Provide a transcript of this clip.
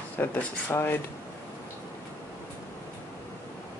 Set this aside.